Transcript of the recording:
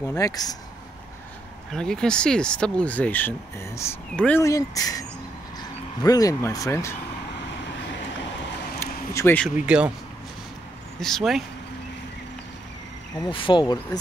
1X. And like you can see, the stabilization is brilliant. Brilliant, my friend. Which way should we go? This way? Or move forward?